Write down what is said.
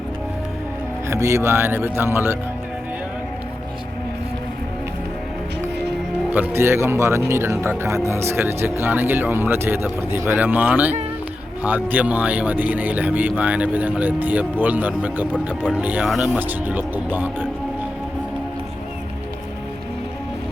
ഹബീബായ നബി തങ്ങൾ പ്രത്യേകം പറഞ്ഞ് 2 റക്അത്ത് നിസ്കരിച്ചേക്കാണെങ്കിൽ ഉംറ ചെയ്ത പ്രതിഫലമാണ്. ആദ്യമായി മദീനയിൽ ഹബീബായ നബി തങ്ങൾ എത്തിയപ്പോൾ നിർമ്മിക്കപ്പെട്ട പള്ളിയാണ് മസ്ജിദുൽ ഖുബാ.